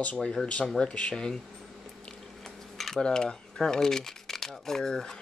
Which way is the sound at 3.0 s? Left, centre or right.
Centre.